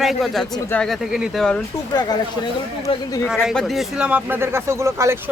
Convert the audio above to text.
আড়াই গজ আছে। কোনো জায়গা থেকে নিতে পারবেন। টুকরা কালেকশন, এগুলো টুকরা কিন্তু হিট। একবার দিয়েছিলাম আপনাদের কাছে ওগুলো কালেকশন।